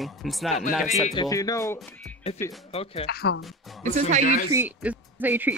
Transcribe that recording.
It's not acceptable. If you know, if you okay. Oh. This is how you treat. This is how you treat.